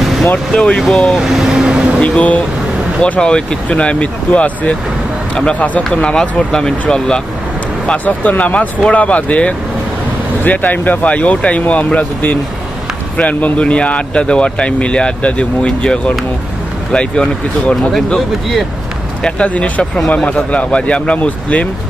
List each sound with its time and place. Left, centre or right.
0.0 s vehicle: centre
0.5 s speech: centre
1.1 s vehicle: centre
2.0 s speech: left
8.0 s speech: left
17.7 s speech: centre
19.2 s speech: left